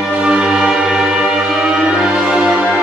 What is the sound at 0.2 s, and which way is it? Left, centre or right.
Music, centre.